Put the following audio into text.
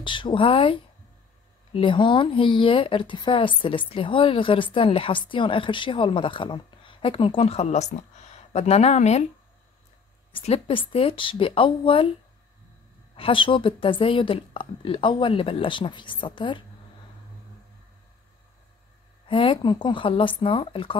وهاي اللي هون هي ارتفاع السلسلة. هول الغرزتين اللي حصتيهم آخر شي هول ما دخلهم. هيك بنكون خلصنا. بدنا نعمل slip stitch بأول حشو بالتزايد الأول اللي بلشنا فيه السطر. هيك بنكون خلصنا.